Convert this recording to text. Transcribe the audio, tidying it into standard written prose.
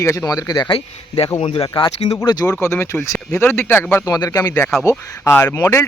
ঠিক আছে, তোমাদেরকে দেখাই। দেখো বন্ধুরা, কাজ কিন্তু পুরো জোর কদমে চলছে। ভেতরের দিকটা একবার তোমাদেরকে আমি দেখাবো। আর মডেল।